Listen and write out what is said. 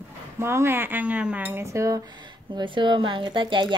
Món ăn mà ngày xưa, người xưa mà người ta chạy.